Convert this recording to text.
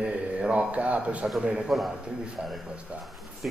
Rocca ha pensato bene con altri di fare questa.